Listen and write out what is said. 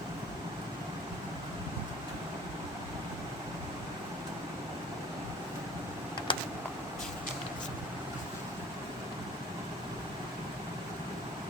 (no speech)